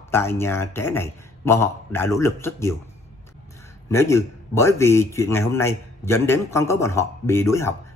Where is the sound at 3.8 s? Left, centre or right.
Centre.